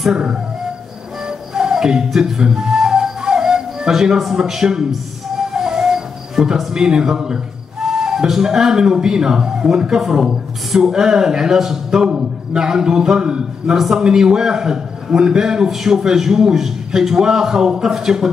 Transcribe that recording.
سر كيتدفن. اجي نرسمك شمس وترسميني ظلك باش نآمنوا بينا ونكفروا بالسؤال علاش الضوء ما عنده ظل. نرسمني واحد ونبانو في شوفة جوج، حيت واخا وقفتي.